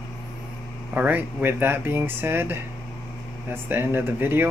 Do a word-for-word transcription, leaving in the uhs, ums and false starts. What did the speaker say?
Alright, with that being said, that's the end of the video.